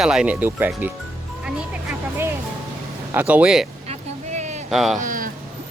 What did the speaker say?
อะไรเนี่ยดูแปลกดี อันนี้เป็นอากาเว่ อากาเว่ อากาเว่ อ่า